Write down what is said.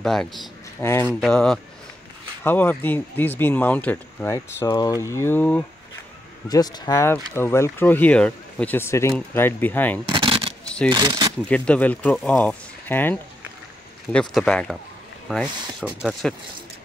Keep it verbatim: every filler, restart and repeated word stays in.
Bags. And uh, how have the, these been mounted, right? So you just have a Velcro here which is sitting right behind. So you just get the Velcro off and lift the bag up, right? So that's it.